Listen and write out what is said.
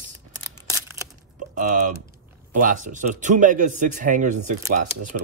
blasters. So 2 megas, 6 hangers, and 6 blasters. That's what it